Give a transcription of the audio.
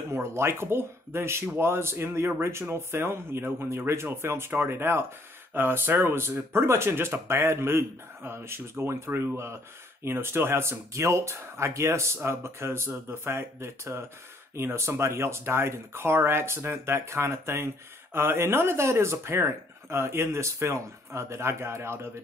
More likable than she was in the original film. You know, when the original film started out, Sarah was pretty much in just a bad mood. She was going through, you know, still had some guilt, I guess, because of the fact that, you know, somebody else died in the car accident, that kind of thing. And none of that is apparent in this film that I got out of it.